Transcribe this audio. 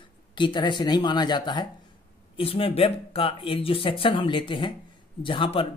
की तरह से नहीं माना जाता है। इसमें वेब का एक जो सेक्शन हम लेते हैं जहां पर।